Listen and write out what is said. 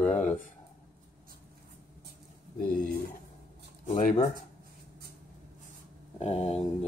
Out of the labor, and.